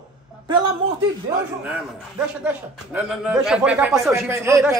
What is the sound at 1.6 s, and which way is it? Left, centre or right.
A man's voice, centre.